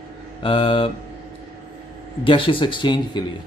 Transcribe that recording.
Gaseous exchange के लिए।